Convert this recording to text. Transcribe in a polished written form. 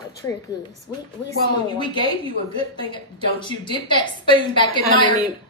Trick us. We smart. Well, we gave you a good thing. Don't you dip that spoon back in there.